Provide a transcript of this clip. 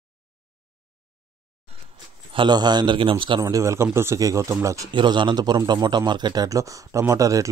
Hello hi అందరికీ నమస్కారం అండి. Welcome to CK Gowtham Vlogs. ఈరోజు అనంతపురం టమోటా మార్కెట్ యార్డ్లో టమోటా రేట్లు.